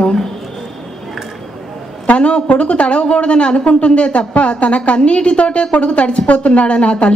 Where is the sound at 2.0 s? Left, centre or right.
Left.